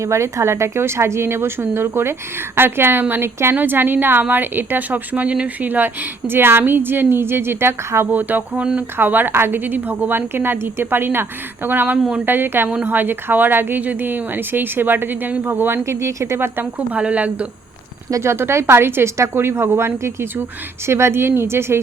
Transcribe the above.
এবারে থালাটাকেও সাজিয়ে নেব সুন্দর করে। আর মানে কেন জানি না আমার এটা সবসময় জন্য ফিল হয় যে আমি যে নিজে যেটা খাবো, তখন খাওয়ার আগে যদি ভগবানকে না দিতে পারি না, তখন আমার মনটা যে কেমন হয় যে খাওয়ার আগেই যদি মানে সেই সেবাটা যদি আমি ভগবানকে দিয়ে খেতে পারতাম, খুব ভালো লাগতো। যতটাই পারি চেষ্টা করি ভগবানকে কিছু সেবা দিয়ে নিজে সেই।